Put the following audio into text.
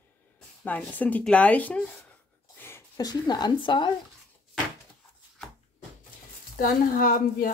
Nein, es sind die gleichen. Verschiedene Anzahl. Dann haben wir